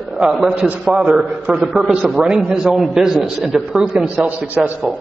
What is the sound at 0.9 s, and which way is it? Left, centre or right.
A man's voice, centre.